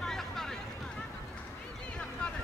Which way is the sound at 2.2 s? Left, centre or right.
Centre.